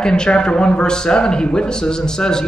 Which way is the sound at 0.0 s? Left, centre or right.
Left.